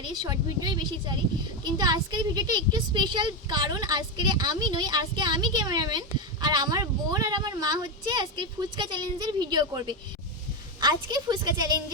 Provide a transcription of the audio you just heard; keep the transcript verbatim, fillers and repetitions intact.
Short ভিডিওই বেশি ছাড়ি, কিন্তু আজকের ভিডিওটা একটু স্পেশাল, কারণ আজকের আমি নই, আজকে আমি ক্যামেরাম্যান আর আমার বোন আর আমার মা হচ্ছে আজকে ফুচকা চ্যালেঞ্জের ভিডিও করবে। আজকে ফুচকা চ্যালেঞ্জে।